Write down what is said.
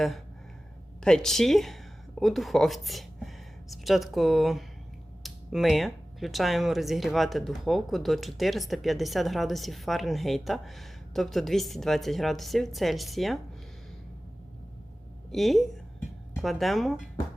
Печі у духовці. Спочатку ми включаємо розігрівати духовку до 450 градусів Фаренгейта, тобто 220 градусів Цельсія. І кладемо.